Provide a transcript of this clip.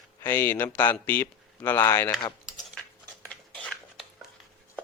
ให้น้ำตาลปี๊บละลายนะครับ